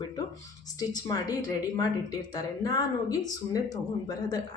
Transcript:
ಬಿಟ್ಟು ಸ್ಟಿಚ್ ಮಾಡಿ ರೆಡಿ ಮಾಡಿ ಇಟ್ಟಿರ್ತಾರೆ. ನಾನು ಹೋಗಿ ಸುಮ್ಮನೆ ತೊಗೊಂಡು ಬರೋದು.